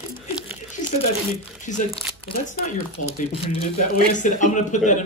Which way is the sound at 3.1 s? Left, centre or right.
Centre.